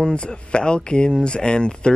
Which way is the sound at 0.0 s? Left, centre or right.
Left.